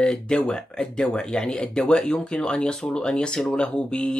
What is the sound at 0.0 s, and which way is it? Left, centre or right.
Speech, left.